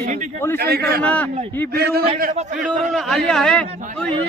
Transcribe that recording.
Police यंत्रणा ही बीडवरून आली आहे. तो ही.